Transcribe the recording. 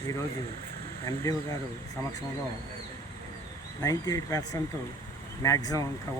ఈరోజు ఎండిఓ గారు సమక్షంలో 98% మ్యాక్సిమం ఇంకా.